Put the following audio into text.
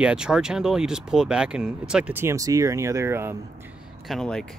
Yeah, charge handle, you just pull it back and it's like the TMC or any other kind of like